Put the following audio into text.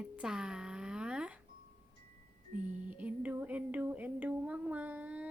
จ๋า นี่เอ็นดูเอ็นดูเอ็นดูมาก